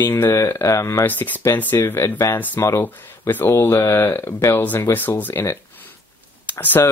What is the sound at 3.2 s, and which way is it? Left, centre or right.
Speech, left.